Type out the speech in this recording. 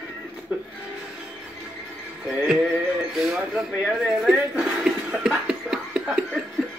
Te voy a atropellar de reto.